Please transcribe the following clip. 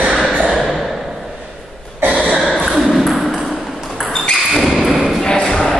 Eso.